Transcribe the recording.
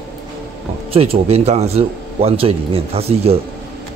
哦，最左边当然是弯最里面，它是一个。